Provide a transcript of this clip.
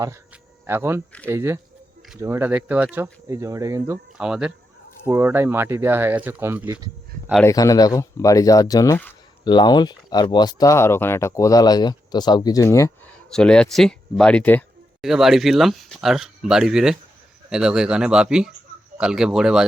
আর এখন এই যে জমিটা দেখতে পাচ্ছ, এই জমিটা কিন্তু আমাদের পুরোটাই মাটি দেওয়া হয়ে গেছে কমপ্লিট। আর এখানে দেখো বাড়ি যাওয়ার জন্য লাঙল আর বস্তা, আর ওখানে একটা কোদাল আছে, তো সব কিছু নিয়ে চলে যাচ্ছি বাড়িতে। থেকে বাড়ি ফিরলাম, আর বাড়ি ফিরে এ দেখো এখানে বাপি কালকে ভোরে বাজার।